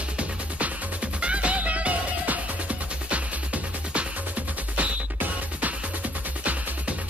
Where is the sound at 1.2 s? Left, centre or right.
Right.